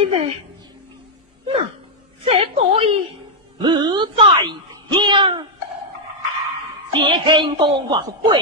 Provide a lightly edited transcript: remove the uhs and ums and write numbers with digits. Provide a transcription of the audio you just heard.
妹，那这宝衣你在听，这很多我是过。